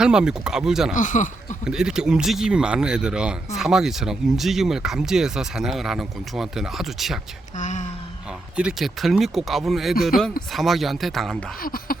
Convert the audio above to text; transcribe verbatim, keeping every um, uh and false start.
털만 믿고 까불잖아. 근데 이렇게 움직임이 많은 애들은 사마귀처럼 움직임을 감지해서 사냥을 하는 곤충한테는 아주 취약해. 아. 어, 이렇게 털 믿고 까부는 애들은 사마귀한테 당한다.